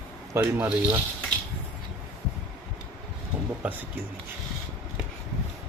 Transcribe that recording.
பரிமாறிவா. ரொம்ப பசிக்குது.